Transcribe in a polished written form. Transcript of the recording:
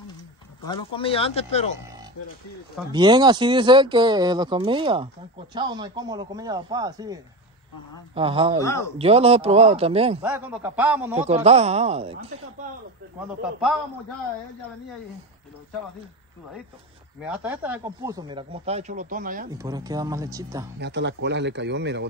Papá los comía antes, pero... Bien así dice él que los comía. Sancochado, no hay cómo lo comía papá, así. Ajá, yo los he probado también. Vaya, cuando capábamos nosotros. ¿Te acordás? Ajá. Antes capábamos. Cuando capábamos ya, él ya venía y lo echaba así, sudadito. Mira, hasta esta se compuso, mira cómo está de chulotón allá. Y por eso queda más lechita. Mira, hasta la cola se le cayó, mira.